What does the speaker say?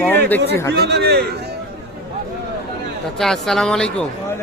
কম দেখছি হাটে। চাচা আসসালামু আলাইকুম।